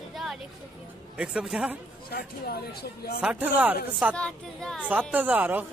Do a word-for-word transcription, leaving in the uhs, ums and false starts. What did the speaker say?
एक सौ पचास, साठ हजार, एक सौ पचास, सट्ठ हजार, एक सत्त सत्त हजार।